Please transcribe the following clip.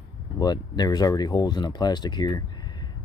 But there was already holes in the plastic here.